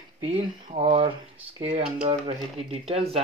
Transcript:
Pin और इसके अंदर रहेगी डिटेल्स।